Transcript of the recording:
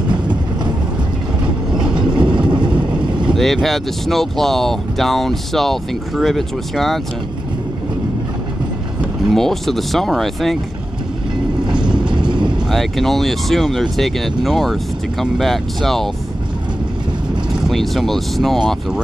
They've had the snowplow down south in Crivitz, Wisconsin, most of the summer, I think. I can only assume they're taking it north to come back south to clean some of the snow off the